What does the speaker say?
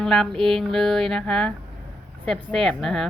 รำเองเลยนะคะ แซ่บๆนะคะ